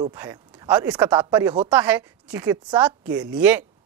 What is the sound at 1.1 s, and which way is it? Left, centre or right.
Speech, centre.